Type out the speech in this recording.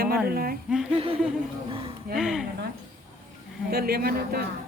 มาดูเลย ต้นเลี้ยงมาดูต้น